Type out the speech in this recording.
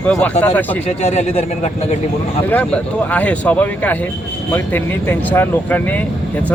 सत्ताधारी वागतात अशी. पक्षाच्या रॅली दरम्यान घटना घडली म्हणून हा प्रश्न येतो. तो आहे, स्वाभाविक आहे. मग त्यांनी त्यांच्या लोकांनी ह्याचं.